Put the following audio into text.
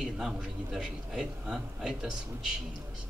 Нам уже не дожить. А это случилось.